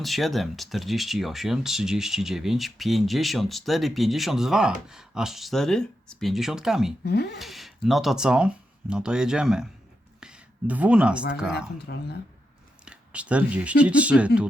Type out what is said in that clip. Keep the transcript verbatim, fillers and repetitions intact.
Siedem, czterdzieści osiem, trzydzieści dziewięć, pięćdziesiąt cztery, pięćdziesiąt dwa. Aż cztery z pięćdziesiątkami. No to co? No to jedziemy. Uważaj na Dwunastka. Kontrolne. czterdzieści trzy. Tu.